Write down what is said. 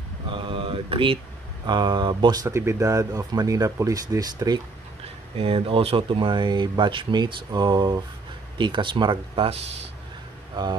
Greet Boss Natividad of Manila Police District and also to my batchmates of Tikas Maragtas.